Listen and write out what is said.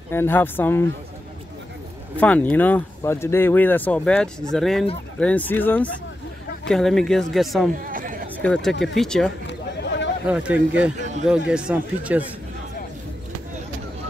And have some fun. But today weather so bad, it's the rain seasons. Okay, let me just get some, just gonna take a picture. I can go get some pictures.